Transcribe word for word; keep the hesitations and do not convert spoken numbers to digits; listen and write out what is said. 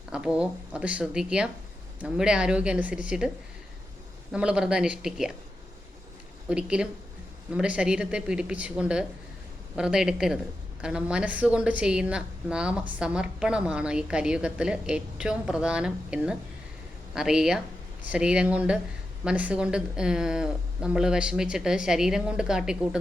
അപ്പോൾ അത് ശ്രദ്ധിക്കുക. നമ്മുടെ ആരോഗ്യം അനുസരിച്ചിട്ട് നമ്മൾ വ്രതം അനുഷ്ഠിക്കുക. ഒരിക്കലും നമ്മുടെ ശരീരത്തെ പീഡിപ്പിച്ചുകൊണ്ട് വ്രതം എടുക്കരുത്. കാരണം മനസ്സുകൊണ്ട് ചെയ്യുന്ന നാമസമർപ്പണമാണ് ഈ കലിയുഗത്തിൽ ഏറ്റവും പ്രധാനം എന്ന് അറിയുക. ശരീരം കൊണ്ട് മനസ്സുകൊണ്ട് നമ്മൾ വിഷമിച്ചിട്ട് ശരീരം കൊണ്ട് കാട്ടിക്കൂട്ടുന്ന.